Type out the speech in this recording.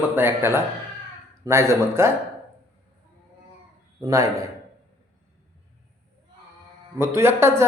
जमत नाही एकट्याला? नाही जमत का? नाही नाही, मग तू एकटाच जा.